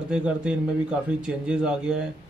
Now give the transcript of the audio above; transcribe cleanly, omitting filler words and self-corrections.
करते करते इनमें भी काफ़ी चेंजेस आ गया है।